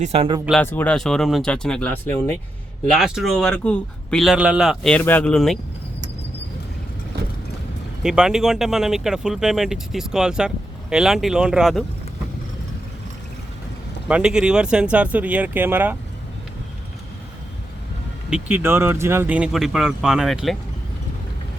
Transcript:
Sun roof glass కూడా showroom నుంచి వచ్చిన గ్లాసులే ఉన్నాయి. లాస్ట్ రో వరకు పిల్లర్లల్లో ఎయిర్ బ్యాగులు ఉన్నాయి. ఈ బండి కొంటే మనం ఇక్కడ ఫుల్ పేమెంట్ ఇచ్చి తీసుకోవాలి సార్, ఎలాంటి లోన్ రాదు. బండికి reverse sensors, rear camera, dickey door original. దీనికి కూడా ఇప్పటివరకు పాన పెట్టలే.